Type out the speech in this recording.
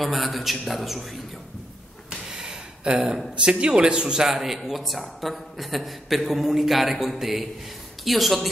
Amato e ci ha dato suo figlio. Se Dio volesse usare WhatsApp per comunicare con te, io so